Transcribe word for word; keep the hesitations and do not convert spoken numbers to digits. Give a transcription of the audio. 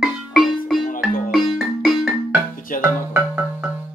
Ah, c'est vraiment l'accord euh, petit Adama quoi.